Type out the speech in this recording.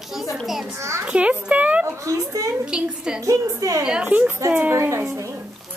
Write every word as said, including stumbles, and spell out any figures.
Kingston. Kirsten? Oh, Keyston? Kingston. Kingston. Yep. Kingston. That's a very nice name.